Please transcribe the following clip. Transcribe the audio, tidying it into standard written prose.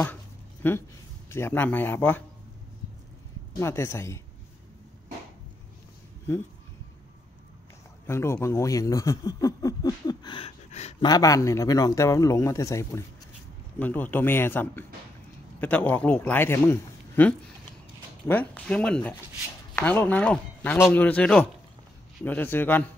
หึ สิอาบน้ำให้อาบบ่ มาแต่ไส หึ เบิ่งดู เบิ่งโหเฮงดู หมาบ้านนี่ล่ะพี่น้อง แต่ว่ามันหลงมาแต่ไสพุ้น เบิ่งดู ตัวแม่ซ้ำ เป็นตาออกลูกหลายแท้มึง หึ เบิ่ง คือมึนแท้ นั่งลง นั่งลง นั่งลง อยู่ซื่อๆ ดู อยู่ซื่อๆ ก่อน